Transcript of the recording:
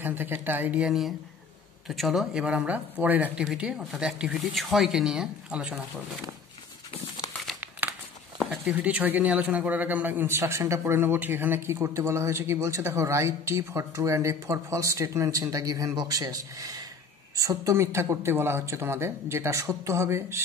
এখান থেকে একটা আইডিয়া নিয়ে। তো চলো, এবার আমরা পরের অ্যাক্টিভিটি, অর্থাৎ অ্যাক্টিভিটি 6কে নিয়ে আলোচনা করব। অ্যাক্টিভিটি 6কে নিয়ে আলোচনা করার আগে আমরা ইনস্ট্রাকশনটা পড়ে নেবো। ঠিক এখানে কী করতে বলা হয়েছে, কি বলছে দেখো, "Write T for true and F for false statements in the given boxes." সত্য মিথ্যা করতে বলা হচ্ছে তোমাদের। যেটা সত্য হবে।